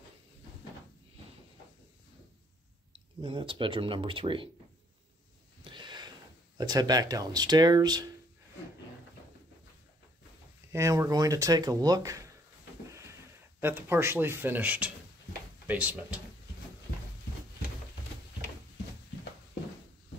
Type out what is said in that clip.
And that's bedroom number 3. Let's head back downstairs, and we're going to take a look at the partially finished basement.